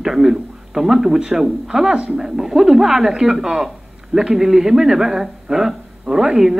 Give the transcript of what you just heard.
بتعملوا، طب ما انتوا بتسووا، خلاص خدوا بقى على كده. لكن اللي يهمنا بقى رأي.